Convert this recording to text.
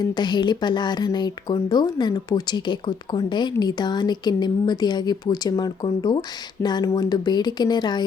ಅಂತ ಹೇಳಿ ಫಲಾಹಾರನ ಇಟ್ಕೊಂಡು ನಾನು ಪೂಜೆಗೆ ಕೂತ್ಕೊಂಡೆ. ನಿಧಾನಕ್ಕೆ ನೆಮ್ಮದಿಯಾಗಿ ಪೂಜೆ ಮಾಡಿಕೊಂಡು ನಾನು ಒಂದು ಬೇಡಿಕೆನ.